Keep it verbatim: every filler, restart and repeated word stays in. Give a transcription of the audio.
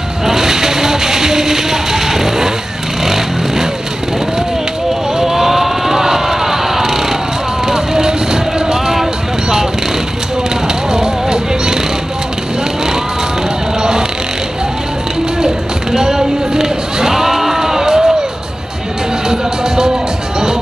さあ、